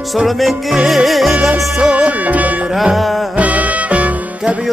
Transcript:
Solo me queda solo llorar. Cabello.